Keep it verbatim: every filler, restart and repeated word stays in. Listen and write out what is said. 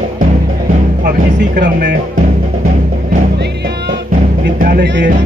अब इसी क्रम में विद्यालय के।